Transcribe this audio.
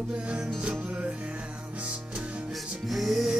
Opens up her hands. There's a